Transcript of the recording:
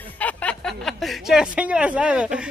Chega a ser engraçado.